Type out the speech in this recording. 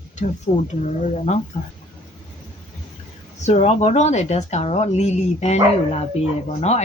Daffodil တဲ့နော်ဆိုတော့ bottom of the deck ကတော့ lily ပန်းလေးကိုလာပေးရပေါ့နော်။